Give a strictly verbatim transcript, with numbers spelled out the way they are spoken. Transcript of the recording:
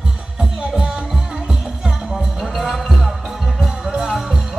เสียดายจัง ขอบคุณนะครับสำหรับทางด้าน